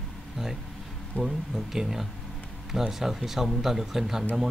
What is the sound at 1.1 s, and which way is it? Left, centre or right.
Speech, left.